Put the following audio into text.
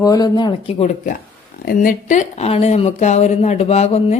ഒന്ന് ഇളക്കി കൊടുക്കുക. എന്നിട്ട് ആണ് നമുക്ക് ആ ഒരു നടുഭാഗം ഒന്ന്